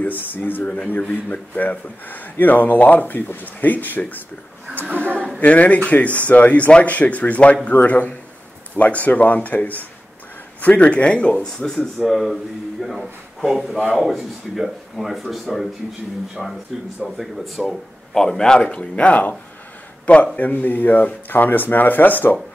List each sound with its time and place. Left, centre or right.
0.0 s speech: left
5.4 s speech: left
11.4 s speech: centre; by 19.3 s left
20.3 s speech: left